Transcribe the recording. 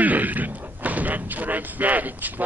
That's what I said. It's